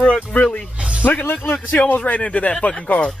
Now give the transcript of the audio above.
Brooke, really? Look, look, look. She almost ran into that fucking car.